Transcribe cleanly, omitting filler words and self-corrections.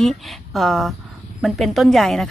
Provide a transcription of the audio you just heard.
มันเป็นต้นใหญ่นะคะ